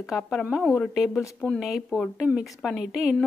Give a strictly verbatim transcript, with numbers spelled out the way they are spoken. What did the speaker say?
அதுக்கப்புறமா ஒரு table spoon நெய் போட்டு மிக்ஸ் பண்ணிவிட்டு இன்னும்.